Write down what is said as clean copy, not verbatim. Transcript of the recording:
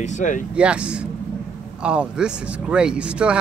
Yes. Oh, this is great. You still have.